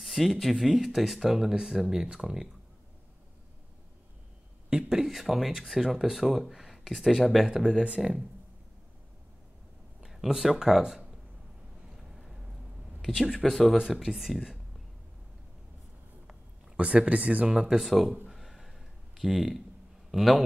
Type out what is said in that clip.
Se divirta estando nesses ambientes comigo. E principalmente que seja uma pessoa que esteja aberta a BDSM. No seu caso, que tipo de pessoa você precisa? Você precisa de uma pessoa que não